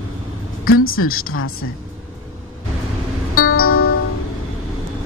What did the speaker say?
Güntzelstraße.